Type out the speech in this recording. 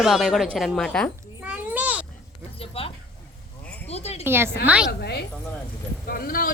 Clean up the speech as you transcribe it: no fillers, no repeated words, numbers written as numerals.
బాబాయ్ కూడా వచ్చారనమాట. Yes, my.